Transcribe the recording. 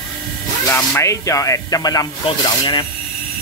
Là máy cho S135 cô tự động nha anh em.